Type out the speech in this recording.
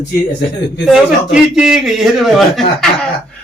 จี้ เออ เป็นจี้จี้ก็เฮ็ดจังได๋วะ